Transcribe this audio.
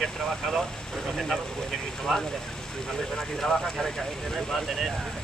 Trabajador, por eso estamos, como decía Cristóbal antes, una persona que trabaja sabe que a fin de mes va a tener.